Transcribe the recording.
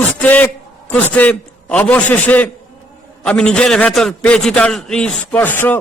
খুঁজতে খুঁজতে অবশেষে আমি নিজের ভেতর পেয়েছি তার স্পর্শ।